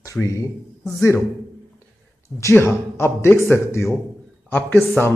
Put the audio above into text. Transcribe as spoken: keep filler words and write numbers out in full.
three zero. जी हाँ, आप देख सकते हो आपके सामने।